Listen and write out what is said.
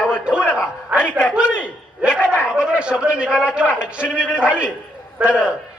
ठेवू नका. आणि त्यातूनही एखादा अभद्र शब्द निघाला किंवा ॲक्शन वेगळी झाली तर.